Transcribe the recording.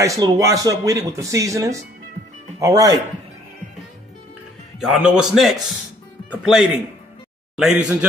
Nice little wash up with it with the seasonings. All right. Y'all know what's next. The plating. Ladies and gentlemen.